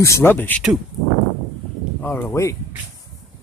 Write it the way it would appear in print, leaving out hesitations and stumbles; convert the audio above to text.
Loose rubbish too. All the way.